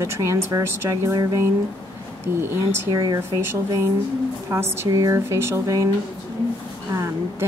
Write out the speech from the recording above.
The transverse jugular vein, the anterior facial vein, posterior facial vein.